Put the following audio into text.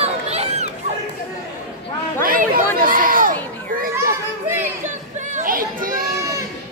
Why are we going to 16 here? 18.